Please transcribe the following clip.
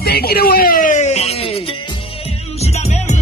Take it away!